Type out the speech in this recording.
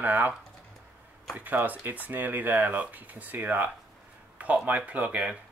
Now, because it's nearly there, look, you can see that. Pop my plug in.